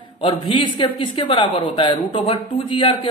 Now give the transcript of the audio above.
और we escape किसके बराबर होता है, √2gr के।